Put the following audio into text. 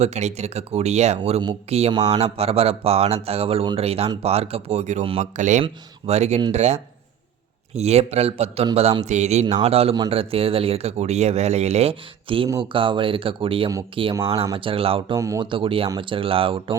கிடைத்திருக்கக்கூடிய ஒரு முக்கியமான பரபரப்பான தகவல் ஒன்றை தான் பார்க்க போகிறோம் மக்களே. வருகின்ற ஏப்ரல் 19ஆம் தேதி நாடாளுமன்ற தேர்தல் இருக்கக்கூடிய வேளையிலே திமுகவில் இருக்கக்கூடிய முக்கியமான அமைச்சர்களாகட்டும், மூத்த குடி அமைச்சர்களாகட்டும்.